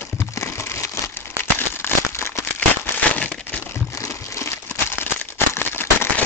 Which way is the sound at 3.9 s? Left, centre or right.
Left.